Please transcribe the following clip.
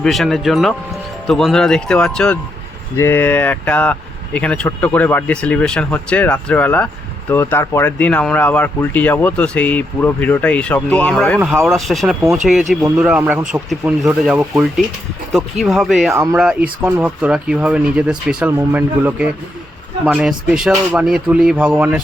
সেলিব্রেশনের জন্য। তো বন্ধুরা দেখতে পাচ্ছ যে একটা এখানে ছোট্ট করে বার্থডে সেলিব্রেশন হচ্ছে রাত্রেবেলা। তো তার পরের দিন আমরা আবার কুলটি যাব, তো সেই পুরো ভিডিওটা এইসব নিয়ে আমরা এখন হাওড়া স্টেশনে পৌঁছে গেছি বন্ধুরা। আমরা এখন শক্তিপুঞ্জ ধরে যাব কুলটি। তো কিভাবে আমরা ইসকন ভক্তরা কিভাবে নিজেদের স্পেশাল মুভমেন্টগুলোকে মানে স্পেশাল বানিয়ে তুলি ভগবানের।